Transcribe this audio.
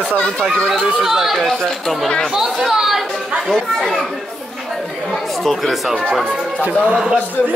Hesabını takip edebilirsiniz arkadaşlar. Tamam ha. Stalker hesabı koyma. Tamam hadi başlıyorum.